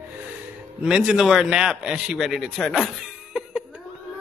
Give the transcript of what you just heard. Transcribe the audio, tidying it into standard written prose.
Mention the word nap and she ready to turn up.